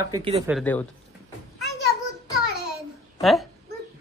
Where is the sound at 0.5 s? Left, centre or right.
Centre.